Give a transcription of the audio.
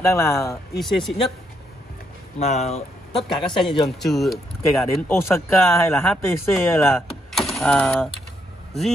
Đang là IC xịn nhất mà tất cả các xe thị trường, trừ kể cả đến Osaka hay là HTC hay là.